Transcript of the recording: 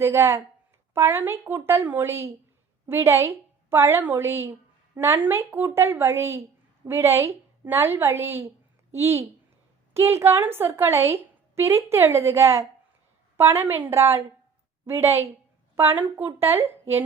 எழுதுக. பழமை கூட்டல் மொழி. விடை பழமொழி. நன்மை கூட்டல் வழி. விடை நல்வழி. இ. கீழ்காணும் சொற்களை பிரித்து எழுதுக. பணமென்றால். விடை பணம் கூட்டல்.